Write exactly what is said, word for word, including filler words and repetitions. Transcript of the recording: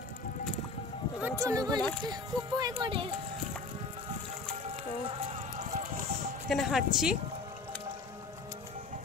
এটা হচ্ছে মোহনা। খুব ভয় করে। তো এখানে হাঁটছি।